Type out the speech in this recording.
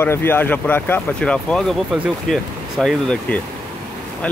Viaja pra cá pra tirar folga, eu vou fazer o quê? Saindo daqui.